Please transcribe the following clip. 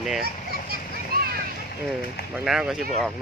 แน่ เออ บักนาวก็สิบ่ออก